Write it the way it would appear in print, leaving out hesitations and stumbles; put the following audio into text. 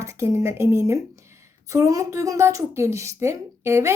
Artık kendimden eminim. Sorumluluk duygum daha çok gelişti. Ve